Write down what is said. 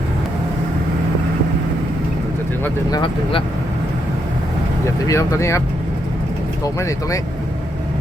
จะถึงแล้วถึงแล้วครับถึงแล้ว เหยียบที่พี่ครับตอนนี้ครับ ตรงไหมนี่ตรงนี้